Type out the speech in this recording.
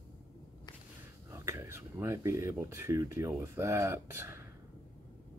Okay, so we might be able to deal with that.